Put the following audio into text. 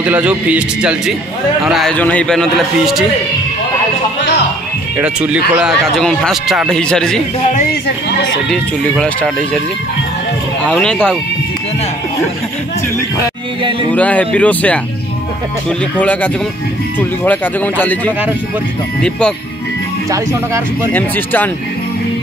ଥିଲା ଯେଉଁ ଫିଷ୍ଟ ଚାଲିଛି, ଆମର ଆୟୋଜନ ହେଇପାରିନଥିଲା ଫିଷ୍ଟ। ଏଇଟା ଚୁଲି ଖୋଳା କାର୍ଯ୍ୟକ୍ରମ ଫାଷ୍ଟ ଷ୍ଟାର୍ଟ ହେଇସାରିଛି। ସେଠି ଚୁଲି ଖୋଳା ଷ୍ଟାର୍ଟ ହେଇସାରିଛି। ଆଉ ନାଇଁ ଥାଉ, ପୁରା ହେଭି ରୋଷେୟା। ଚୁଲି ଖୋଳା କାର୍ଯ୍ୟକ୍ରମ ଚାଲିଛି। Deepak 40 MC stand.